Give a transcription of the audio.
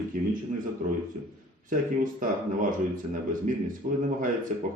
Вінчаних за Троїцю. Всякі уста наважуються на безмірність, коли намагаються.